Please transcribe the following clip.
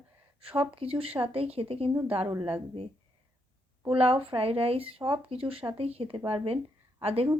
সব কিছুর সাথেই খেতে কিন্তু দারুণ লাগবে। পোলাও, ফ্রাইড রাইস সব কিছুর সাথেই খেতে পারবেন। আর দেখুন।